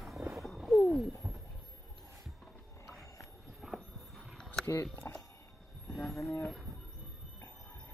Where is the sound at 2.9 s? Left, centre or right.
Centre.